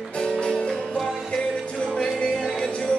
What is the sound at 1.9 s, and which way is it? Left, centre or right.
Music, centre.